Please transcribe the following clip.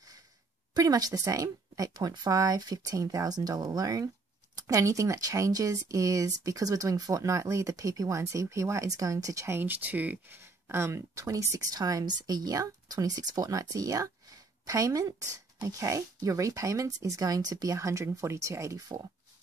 Pretty much the same, 8.5, $15,000 loan. The only thing that changes is because we're doing fortnightly, the PPY and CPY is going to change to 26 times a year, 26 fortnights a year. Payment, okay, your repayments is going to be 142.84.